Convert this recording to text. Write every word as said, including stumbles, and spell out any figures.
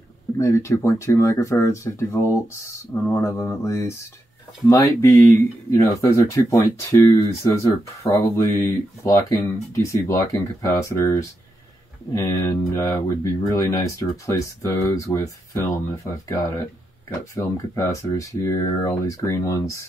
Maybe two point two microfarads, fifty volts on one of them at least. Might be, you know, if those are two point twos, those are probably blocking, D C blocking capacitors, and uh, would be really nice to replace those with film if I've got it. Got film capacitors here, all these green ones.